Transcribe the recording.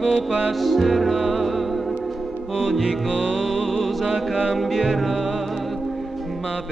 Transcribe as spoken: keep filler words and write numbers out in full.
Passerà, ogni cosa cambierà, ma